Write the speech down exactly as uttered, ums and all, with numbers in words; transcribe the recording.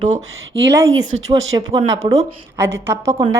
ఇలా ఈ switch words చెప్పుకున్నప్పుడు అది తప్పకుండా.